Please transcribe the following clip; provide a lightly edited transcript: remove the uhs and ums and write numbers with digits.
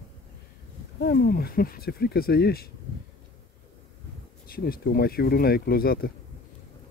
Hai, mamă, ți-e frică să ieși? Cine știe, o mai fi vreuna eclozată.